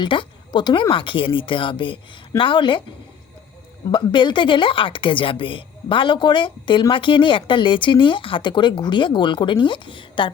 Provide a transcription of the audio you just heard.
তেলটা প্রথমে মাখিয়ে নিতে হবে, না হলে বেলতে গেলে আটকে যাবে। ভালো করে তেল মাখিয়ে নিয়ে একটা লেচি নিয়ে হাতে করে ঘুরিয়ে গোল করে নিয়ে তার।